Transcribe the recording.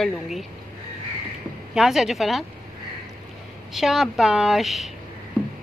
लूँगी। यहाँ से जो फरहान, शाबाश।